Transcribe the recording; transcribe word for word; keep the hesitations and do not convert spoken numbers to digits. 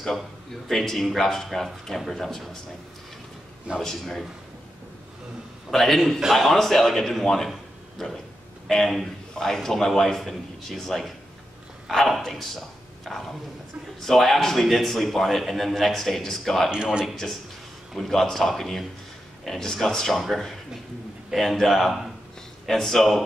Francisco. Yeah. Great team, Graf, Graf, can't pronounce her last name. Now that she's married. But I didn't, I honestly, I, like, I didn't want to, really. And I told my wife, and she's like, I don't think so. I don't think that's good. So I actually did sleep on it, and then the next day it just got, you know when it just, when God's talking to you, and it just got stronger. And, uh, and so.